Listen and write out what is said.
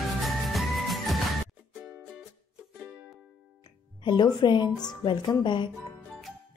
Hello friends, welcome back.